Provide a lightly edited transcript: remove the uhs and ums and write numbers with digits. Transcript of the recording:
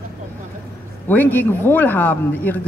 Wohingegen Wohlhabende ihre